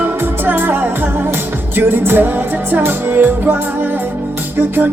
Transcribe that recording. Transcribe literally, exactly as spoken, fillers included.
เข้าใจ อยู่ที่เธอจะทำอย่างไร ก็ค่